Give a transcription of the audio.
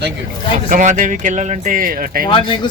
అక్కమహాదేవికి వెళ్ళాలంటే time? Morning.